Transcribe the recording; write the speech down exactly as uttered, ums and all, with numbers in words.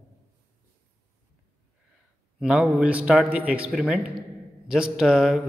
Now we will start the experiment. Just uh,